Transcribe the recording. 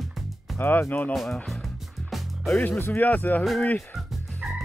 Ah non, non. Ah oui, je me souviens, ça, oui.